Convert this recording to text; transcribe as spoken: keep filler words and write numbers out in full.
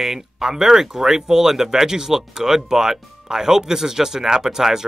I'm very grateful and the veggies look good, but I hope this is just an appetizer.